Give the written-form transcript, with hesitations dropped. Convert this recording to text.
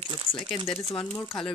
Looks like. And there is one more color.